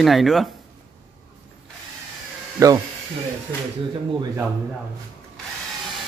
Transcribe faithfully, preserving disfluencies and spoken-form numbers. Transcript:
Này nữa. Đâu? Xưa này, xưa ngày xưa chắc mua về dòng thế nào.